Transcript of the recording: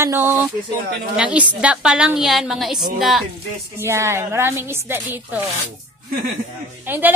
Ano, ng isda pa lang yan, mga isda. Yan, maraming isda dito. Ay,